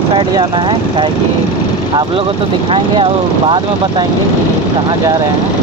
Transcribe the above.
Side जाना है, क्या कि आप लोगों को तो दिखाएंगे और बाद में बताएंगे कि कहाँ जा रहे हैं।